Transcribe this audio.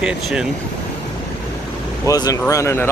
Kitchen wasn't running at